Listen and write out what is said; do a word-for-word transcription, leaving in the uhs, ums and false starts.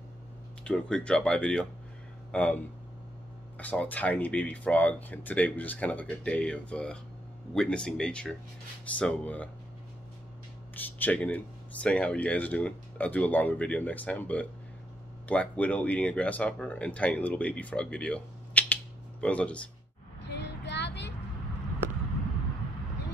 Doing a quick drop by video. Um, I saw a tiny baby frog, and today was just kind of like a day of uh, witnessing nature. So uh, just checking in, saying how you guys are doing. I'll do a longer video next time, but Black Widow eating a grasshopper and tiny little baby frog video. Buenas noches. Can you grab it?